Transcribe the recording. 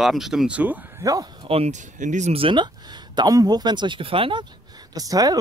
Raben stimmen zu. Ja, und in diesem Sinne, Daumen hoch, wenn es euch gefallen hat. Das Teil.